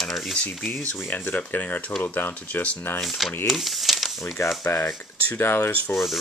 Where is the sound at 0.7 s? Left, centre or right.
Left.